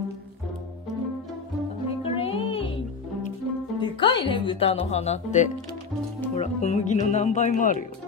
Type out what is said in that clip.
でかいね、豚の鼻って。ほら、小麦の何倍もあるよ。